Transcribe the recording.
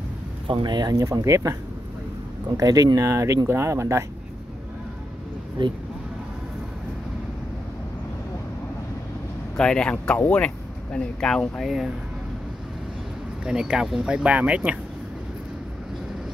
Phần này hình như phần ghép nè. Còn cái ring của nó là bên đây. Ring. Cây này hàng cẩu này, cây này cao cũng phải 3 mét nha.